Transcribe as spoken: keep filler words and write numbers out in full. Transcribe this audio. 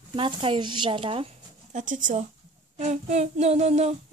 Matka już żera. A ty co? No, no, no.